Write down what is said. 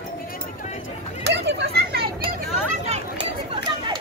Beautiful Sunday, beautiful Sunday, beautiful Sunday.